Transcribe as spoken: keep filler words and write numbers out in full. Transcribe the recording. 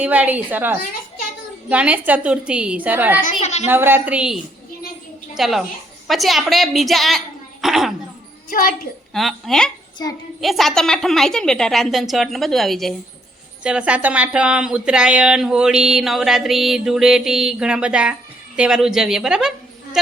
દિવાળી સરસ. ગણેશ ચતુર્થી સરસ. નવરાત્રી. ચલો, પછી આપણે બીજા છઠ. હા, હે? છઠ. એ સાતમ આઠમ આવી જાય ને બેટા, રાંધણ છઠ ને બધું આવી જાય. ચલો, સાતમ આઠમ, ઉત્તરાયણ, હોળી, નવરાત્રી, ધૂળેટી, ઘણા બધા તહેવાર ઉજવીએ, બરાબર?